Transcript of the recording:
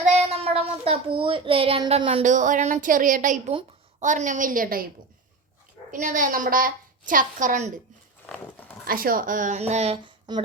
അതെ, നമ്മുടെ മുത്തപ്പൂ രണ്ടെണ്ണം ഉണ്ട്. ഒരെണ്ണം ചെറിയ ടൈപ്പും ഒരെണ്ണം വലിയ ടൈപ്പും. പിന്നെ അതെ നമ്മുടെ ചക്കറുണ്ട്. എന്താ നമ്മുടെ.